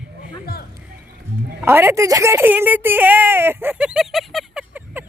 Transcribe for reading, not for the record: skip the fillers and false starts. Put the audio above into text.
अरे, तुझ्याकडे येईल ती हे.